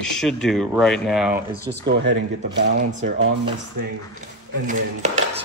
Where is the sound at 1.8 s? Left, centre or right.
Right.